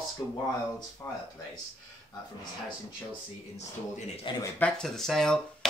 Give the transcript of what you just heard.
Oscar Wilde's fireplace from his house in Chelsea installed in it. Anyway, back to the sale.